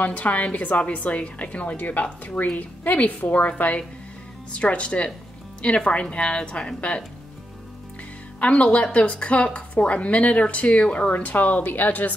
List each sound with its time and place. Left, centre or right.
0.0 s a woman's voice: left
8.4 s speech: left